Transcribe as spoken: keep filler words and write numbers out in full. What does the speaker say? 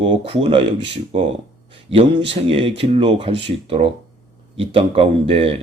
구원하여 주시고 영생의 길로 갈 수 있도록 이 땅 가운데.